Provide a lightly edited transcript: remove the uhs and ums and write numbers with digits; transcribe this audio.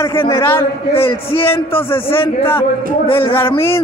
General del 160 del Garmin.